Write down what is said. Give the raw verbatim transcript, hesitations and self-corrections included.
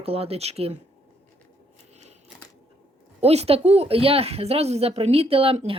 Прокладочки. Ось таку я зразу запримітила.